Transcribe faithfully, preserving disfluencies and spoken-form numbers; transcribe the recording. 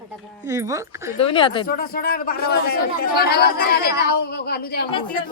हे बघ. दोन्ही हातात. सोडा सोडा, बारा वाजायला.